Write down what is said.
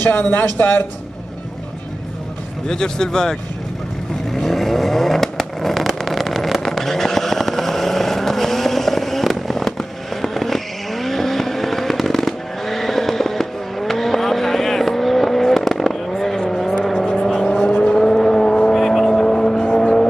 Na štart. Jedziesz, Sylwek. Dobra, jest.